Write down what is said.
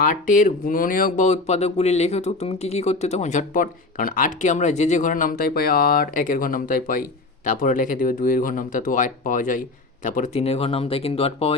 8-এর গুণনীয়ক বা উৎপাদকগুলি লেখে তো তুমি কী কী করতে তখন ঝটপট, কারণ 8কে আমরা যে যে ঘরের নামতাই পাই 8, একের ঘর নামতাই পাই, তারপরে লিখে দেবে দুইয়ের ঘর নামতা তো 8 পাওয়া যায়, তারপরে তিনের ঘর নামতায় কিন্তু 8 পাওয়া।